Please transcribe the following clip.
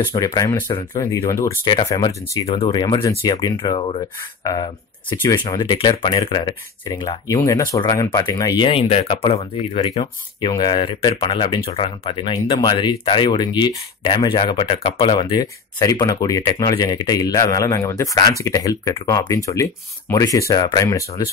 Prime minister வந்து இது வந்து ஒரு state of emergency, இது வந்து ஒரு எமர்ஜென்சி அப்படின்ற ஒரு சுச்சுவேஷனை வந்து டிக்ளேர் பண்ணியிருக்கிறாரு. சரிங்களா? இவங்க என்ன சொல்கிறாங்கன்னு பார்த்தீங்கன்னா, ஏன் இந்த கப்பலை வந்து இது வரைக்கும் இவங்க ரிப்பேர் பண்ணலை அப்படின்னு சொல்கிறாங்கன்னு பார்த்தீங்கன்னா, இந்த மாதிரி தரை ஒடுங்கி டேமேஜ் ஆகப்பட்ட கப்பலை வந்து சரி பண்ணக்கூடிய டெக்னாலஜி எங்ககிட்ட இல்லை, அதனால நாங்கள் வந்து பிரான்ஸ் கிட்ட ஹெல்ப் கேட்டிருக்கோம் அப்படின்னு சொல்லி Mauritius prime minister வந்து.